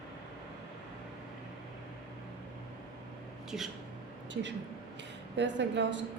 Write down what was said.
Cisza. Cisza. Wer ist der